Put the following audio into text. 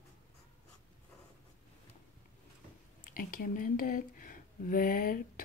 I commanded verb.